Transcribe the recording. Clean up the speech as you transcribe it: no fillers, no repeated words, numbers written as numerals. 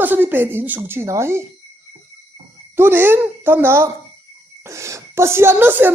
Masa di pen in sung chi na hi. Tunin tam na Pasian na sem.